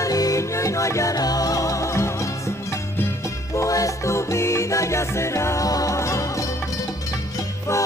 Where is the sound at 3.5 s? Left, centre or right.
Left.